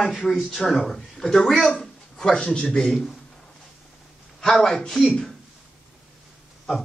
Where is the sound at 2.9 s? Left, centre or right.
Centre.